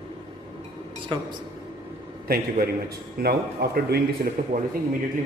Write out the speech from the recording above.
Stops. Thank you very much. Now after doing this electropolishing, immediately